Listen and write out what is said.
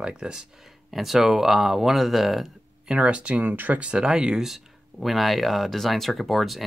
Like this. And so one of the interesting tricks that I use when I design circuit boards